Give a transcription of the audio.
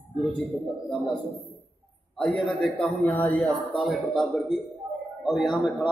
Bureau chief Ramlal Singh. आइए मैं देखता हूँ, यहाँ ये अस्पताल है प्रतापगढ़ की और यहाँ मैं खड़ा।